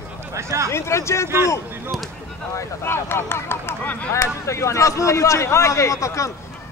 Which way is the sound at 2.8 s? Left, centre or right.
Left.